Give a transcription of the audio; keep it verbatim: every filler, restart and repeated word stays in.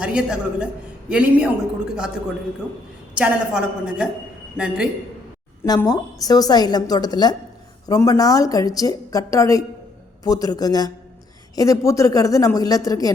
நிறைய தகவல்களை எளிமையாக உங்களுக்கு கொடுக்க காத்து கொண்டிருக்கிறோம். சேனலை ஃபாலோ பண்ணுங்கள். நன்றி. நம்ம சிவசாயி இல்லம் தோட்டத்தில் ரொம்ப நாள் கழித்து கற்றாழை பூத்துருக்குங்க. இது பூத்துருக்கிறது நம்ம இல்லத்திற்கு.